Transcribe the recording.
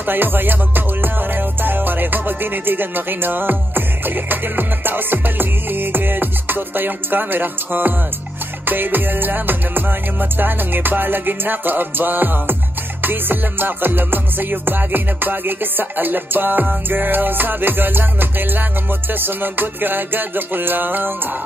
Tayo kaya magpaulan. Pareho tayo, pareho pag tinitigan makinang. Kaya pati mga tao sa paligid, gusto tayong kamerahan. Baby, alam mo naman yung mata ng iba lagi nakaabang. Di sila makalamang sa'yo, bagay na bagay ka sa Alabang. Girl, sabi ka lang na kailangan mo, tas sumagot ka agad, ako lang.